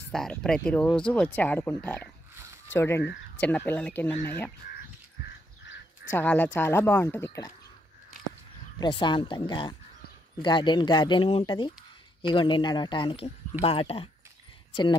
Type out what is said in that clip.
ప్రతిరోజు వచ్చి ఆడుకుంటారు. చూడండి చిన్నపిల్లలకి ఎన్ని ఉన్నాయో. చాలా చాలా బాగుంటుంది ఇక్కడ. ప్రశాంతంగా గార్డెన్ ఉంటుంది. ఇగోండి నడవటానికి బాట, చిన్న.